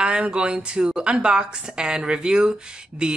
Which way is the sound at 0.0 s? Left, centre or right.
Right.